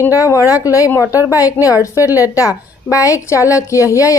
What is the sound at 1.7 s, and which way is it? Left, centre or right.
A woman's voice, left.